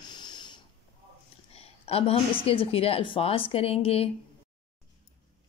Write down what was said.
अब हम इसके ज़ख़ीरा अल्फाज करेंगे।